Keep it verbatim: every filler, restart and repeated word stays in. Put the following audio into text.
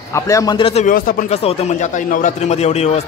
आपल्या या मंदिराचं व्यवस्थापन कसं होतं, म्हणजे आता नवरात्रीमध्ये एवढी व्यवस्था?